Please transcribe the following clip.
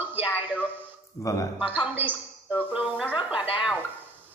Dài được. Vâng ạ. Mà không đi được luôn, nó rất là đau.